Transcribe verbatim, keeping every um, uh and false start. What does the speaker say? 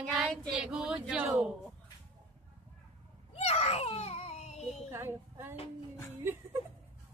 Dengan Cikgu Jo. Ni.